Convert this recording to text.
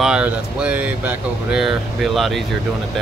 Dryer that's way back over there. It'd be a lot easier doing it that.